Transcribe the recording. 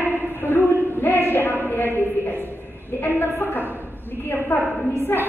حلول ناجعة لهذه الفئات، لأن الفقر اللي كيرتبط بالنساء.